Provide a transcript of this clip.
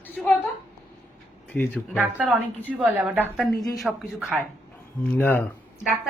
কিছু করো তো। কি চুপ কর? ডাক্তার অনেক কিছুই বলে, আবার ডাক্তার নিজেই সবকিছু খায়। না। ডাক্তার।